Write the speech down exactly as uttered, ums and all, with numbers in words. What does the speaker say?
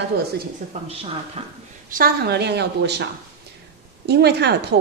要做的事情是放砂糖，砂糖的量要多少？因为它有透。